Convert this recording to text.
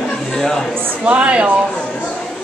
Yeah. Smile.